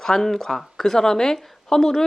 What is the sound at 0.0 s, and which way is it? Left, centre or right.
Speech, centre.